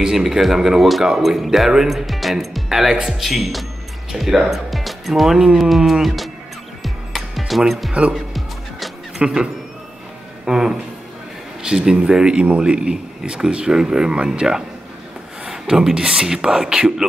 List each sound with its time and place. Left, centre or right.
0.0 s speech: centre
6.0 s music: centre
9.2 s speech: centre